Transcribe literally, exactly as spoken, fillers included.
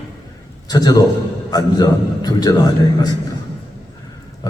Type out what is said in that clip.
첫째도 안전, 둘째도 안전인 것 같습니다.